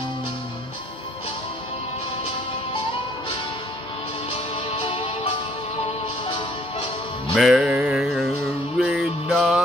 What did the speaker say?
Mary.